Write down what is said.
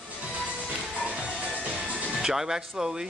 Jog back slowly.